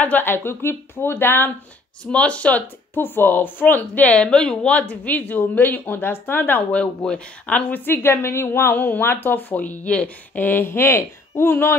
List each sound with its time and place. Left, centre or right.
0.0 s speech: left
2.0 s speech: left
2.9 s speech: left
4.1 s speech: centre
4.7 s speech: left
5.2 s speech: left
6.7 s speech: left
7.8 s a woman's voice: left
8.7 s speech: left
10.3 s speech: left
10.6 s a woman's voice: left